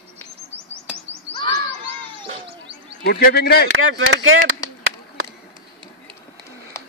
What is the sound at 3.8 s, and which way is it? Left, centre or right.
Speech, right.